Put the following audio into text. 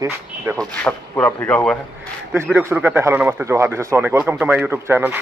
देखो छत पूरा भीगा हुआ है। तो इस वीडियो को शुरू करते हैं। हेलो नमस्ते जोहार, this is Sonic, welcome to my YouTube channel.